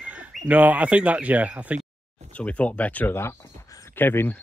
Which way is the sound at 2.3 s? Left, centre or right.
Centre.